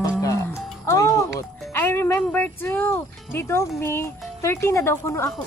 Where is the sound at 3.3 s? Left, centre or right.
Left.